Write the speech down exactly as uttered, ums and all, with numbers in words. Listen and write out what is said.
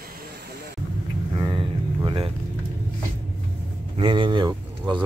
Не, блядь. Не-не-не.